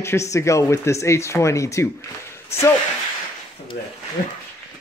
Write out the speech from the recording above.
Nitrous to go with this H22. So, over there.